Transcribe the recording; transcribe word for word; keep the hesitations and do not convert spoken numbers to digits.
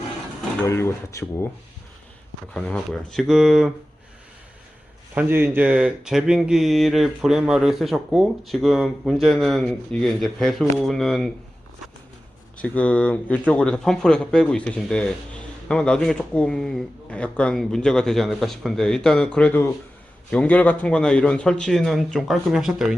열리고 닫히고 가능하고요. 지금 단지 이제 제빙기를 브레마를 쓰셨고, 지금 문제는 이게 이제 배수는 지금 이쪽으로 해서 펌프를 해서 빼고 있으신데 아마 나중에 조금 약간 문제가 되지 않을까 싶은데, 일단은 그래도 연결 같은 거나 이런 설치는 좀 깔끔히 하셨더라고요.